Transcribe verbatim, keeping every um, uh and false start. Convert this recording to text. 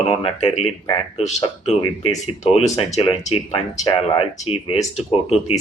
ఉన్న Terylene pant, shirt విప్పేసి తోలు సంచిలోంచి పంచ, లాల్చి, వేస్ట్ కోటు తీసి.